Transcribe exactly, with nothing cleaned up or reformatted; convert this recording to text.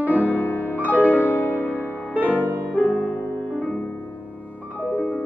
(no speech)